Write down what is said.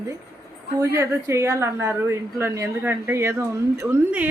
పూజ ఏదో చేయాలన్నారు ఇంట్లోని, ఎందుకంటే ఏదో ఉంది.